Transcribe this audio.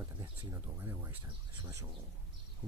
またね、次の動画でお会いしましょう。